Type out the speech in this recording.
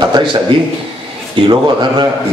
Atáis aquí y luego agarra.